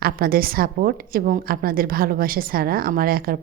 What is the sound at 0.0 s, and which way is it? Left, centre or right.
A woman's voice, right.